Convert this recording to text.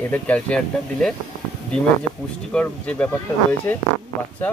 এদের ক্যালসিয়ামটা দিলে ডিমের যে পুষ্টিকর যে ব্যাপারটা রয়েছে, বাচ্চা।